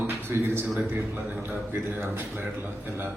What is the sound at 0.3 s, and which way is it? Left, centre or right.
Speech, right.